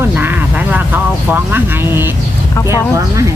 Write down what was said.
นะฝันว่าเขาเอาของมาให้ เอาของ แจกของมาให้